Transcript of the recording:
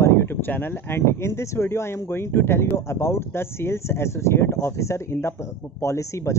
Our YouTube channel, and in this video I am going to tell you about the sales associate officer in the Policybazaar.